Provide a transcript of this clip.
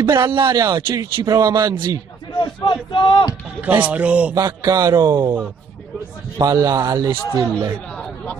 Libera all'area, ci prova Manzi. Vaccaro. Vaccaro. Palla alle stelle.